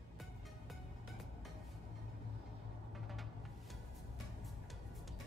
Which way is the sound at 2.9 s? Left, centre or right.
Centre.